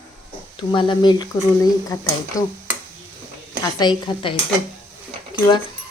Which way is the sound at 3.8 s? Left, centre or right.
Centre.